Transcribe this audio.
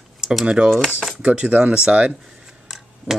Open the doors, go to the underside.